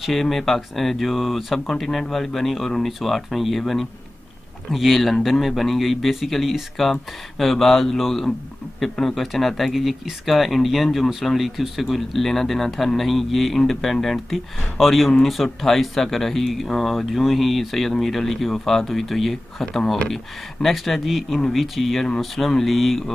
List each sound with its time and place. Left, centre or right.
0.0 s speech: centre
11.9 s speech: centre
14.3 s speech: centre
19.6 s speech: centre
20.6 s speech: centre